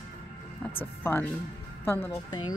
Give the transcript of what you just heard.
That's a fun, fun little thing.